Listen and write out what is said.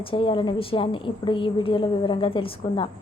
చేయాలనే విషయాన్ని ఇప్పుడు ఈ వీడియోలో వివరంగా తెలుసుకుందాం.